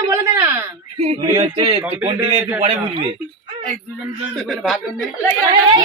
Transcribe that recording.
বলে দে না। তুমি হচ্ছে কোন দিকে একটু পরে বুঝবে। এই দুজন দুজন করে ভাগ করে নে।